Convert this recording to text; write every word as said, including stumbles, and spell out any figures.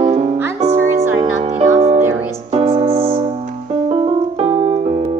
Answers are not enough, there is Jesus.